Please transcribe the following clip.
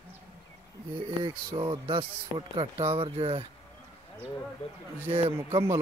ये 110 फुट का टावर जो है ये मुकम्मल।